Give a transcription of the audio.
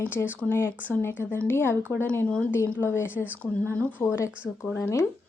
చేసుకున్న ఎగ్స్ ఉన్నాయి కదండి, అవి కూడా నేను దీంట్లో వేసేసుకుంటున్నాను. 4 ఎగ్స్ కూడాని.